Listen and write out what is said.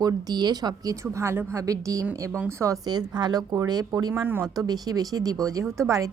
দিয়ে সব কিছু ভালোভাবে ডিম এবং সসেস ভালো করে পরিমাণ মতো বেশি বেশি দিব, যেহেতু বাড়িতে।